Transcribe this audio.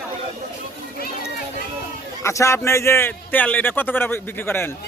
আচ্ছা, আপনি এই যে তেল এটা কত করে বিক্রি করেন?